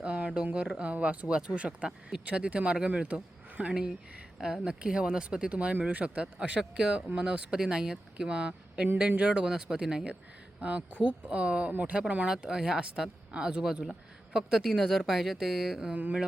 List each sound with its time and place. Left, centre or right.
0.0 s a sound: right
0.4 s speech: right
4.4 s speech: centre
4.6 s speech: centre
10.6 s speech: right
12.5 s speech: centre